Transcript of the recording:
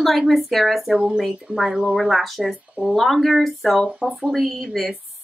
I like mascaras that will make my lower lashes longer, so hopefully this